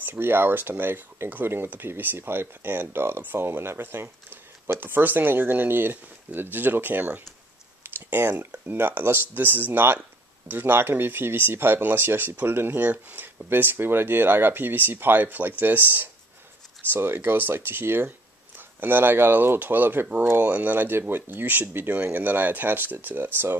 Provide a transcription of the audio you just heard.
3 hours to make, including with the PVC pipe and the foam and everything. But the first thing that you're going to need is a digital camera. And there's not going to be PVC pipe unless you actually put it in here. But basically what I did, I got PVC pipe like this, so it goes like to here. And then I got a little toilet paper roll, and then I did what you should be doing, and then I attached it to that. So.